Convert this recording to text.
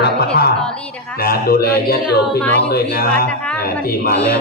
รับพระธาตุ นะดูแลญาติโยมพี่น้องด้วยนะ ที่มาแล้ว